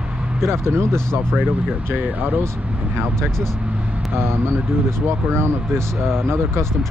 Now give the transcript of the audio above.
Good afternoon, this is Alfredo over here at JA Autos in Howe, Texas. I'm gonna do this walk around of this another custom